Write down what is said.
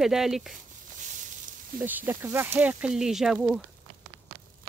كذلك باش داك الرحيق اللي جابوه.